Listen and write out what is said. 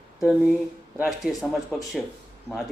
तर मी राष्ट्रीय समाज पक्ष महादेव.